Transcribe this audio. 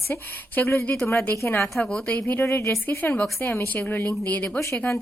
সেগুলো যদি তোমরা দেখে না থাকো, তো এই ভিডিওর ডেসক্রিপশন বক্সে আমি সেগুলো লিঙ্ক দিয়ে দেবো, সেখান।